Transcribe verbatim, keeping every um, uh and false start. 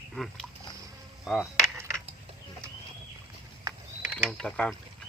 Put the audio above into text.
อืม อ่า ลองตะกาม